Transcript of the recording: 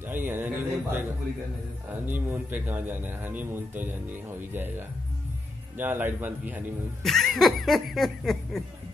Honeymoon पे, honeymoon पे कहाँ जाना है? हनीमून तो जानी हो ही जाएगा, जहाँ लाइट बंद की हनीमून।